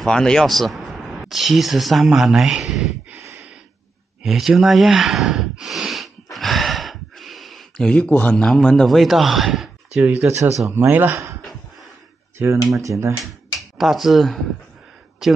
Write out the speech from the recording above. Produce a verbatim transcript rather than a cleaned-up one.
烦的要死。七十三码内，也就那样。有一股很难闻的味道，就一个厕所没了，就那么简单，大致。就。